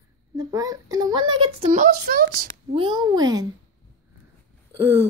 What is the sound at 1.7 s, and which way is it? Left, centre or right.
Speech, right.